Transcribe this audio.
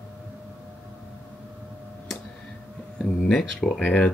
And next we'll add